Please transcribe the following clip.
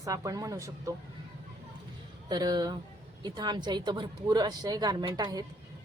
असं आपण म्हणू शकतो. तर इथं आमच्या इथं भरपूर असे गारमेंट आहेत.